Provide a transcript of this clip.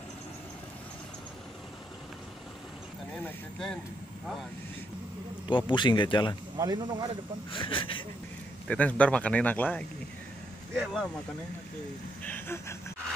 Makan enak, Teten. Tua pusing lihat jalan. Malino dong ada depan. Teten sebentar makan enak lagi. Iyalah, makan enak sih.